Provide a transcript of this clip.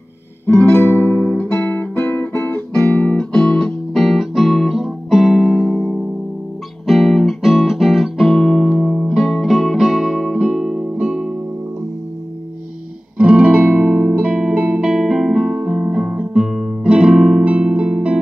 (no speech)